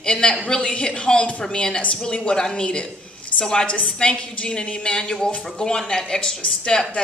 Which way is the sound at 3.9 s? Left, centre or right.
Left.